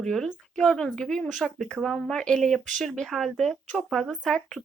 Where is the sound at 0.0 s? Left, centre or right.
Centre.